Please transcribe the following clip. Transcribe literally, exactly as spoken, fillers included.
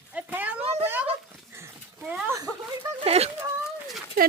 ไอ้แพรวลูกแพรวแพรว แพรว